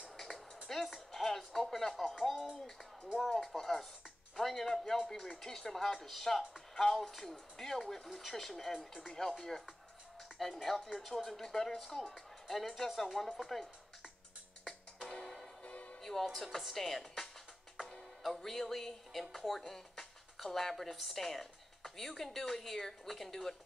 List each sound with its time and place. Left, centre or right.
0.7 s music: centre
3.3 s speech: centre
10.4 s speech: centre
15.0 s music: centre
15.6 s music: left
16.0 s speech: centre